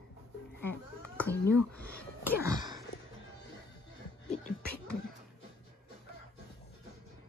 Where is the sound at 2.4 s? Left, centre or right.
Centre.